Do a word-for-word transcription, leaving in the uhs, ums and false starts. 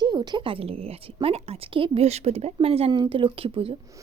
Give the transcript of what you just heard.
উঠে কাজে লেগে গেছি। মানে আজকে বৃহস্পতিবার, মানে জানেন তো লক্ষ্মী পুজো।